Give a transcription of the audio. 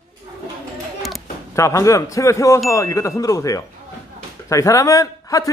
자, 방금 책을 세워서 읽었다 손 들어보세요. 자, 이 사람은 하트.